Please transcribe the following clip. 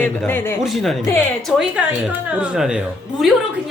네네. 오리지널입니다. 네, 저희가 예, 이거는 오리지널이에요. 무료로 그냥.